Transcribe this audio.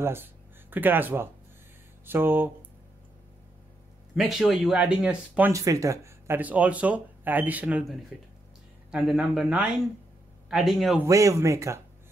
Quicker as well. So make sure you adding a sponge filter. That is also an additional benefit. And the number 9, adding a wave maker.